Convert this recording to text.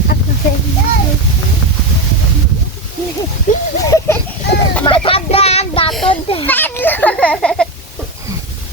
মাথার দেখ, দাঁতের দেখ।